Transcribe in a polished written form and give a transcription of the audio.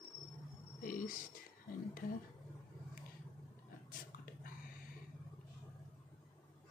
Paste, enter. That's good.